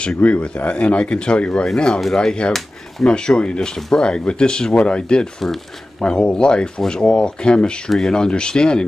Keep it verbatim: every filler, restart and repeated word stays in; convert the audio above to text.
Disagree with that, and I can tell you right now that I have, I'm not showing you this to brag, but this is what I did for my whole life, was all chemistry and understanding.